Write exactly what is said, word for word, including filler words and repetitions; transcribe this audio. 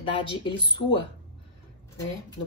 Verdade, ele sua, né? No